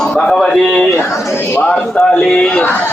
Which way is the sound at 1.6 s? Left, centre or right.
Centre.